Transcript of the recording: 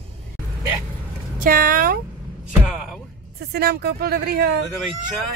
Čau. Čau. Co jsi nám koupil dobrýho? Ledový čaj.